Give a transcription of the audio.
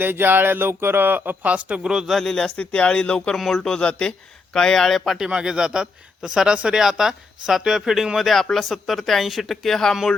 ज्या आळ्या लवकर fast growth झालेली असते, ती आळी लवकर मोल्टो जाते, काही आळ्या पाठीमागे जातात. तर सरासरी आता सातव्या फिडिंगमध्ये आपला 70 ते 80% हा मोल्ट.